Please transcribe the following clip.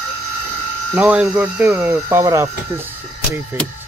Now I am going to power off this three phase.